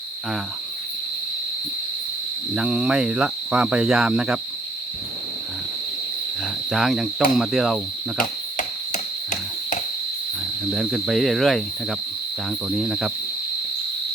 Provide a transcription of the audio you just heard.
ยังไม่ละความพยายามนะครับ ช้างยังจ้องมาที่เรานะครับ เดินขึ้นไปเรื่อยๆนะครับช้างตัวนี้นะครับ